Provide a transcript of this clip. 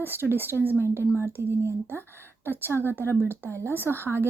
ಅಷ್ಟು distance maintain ಮಾಡ್ತಿದ್ದೀನಿ ಅಂತ ಟಚ್ ಆಗೋ ಥರ ಬಿಡ್ತಾಯಿಲ್ಲ. ಸೊ ಹಾಗೆ.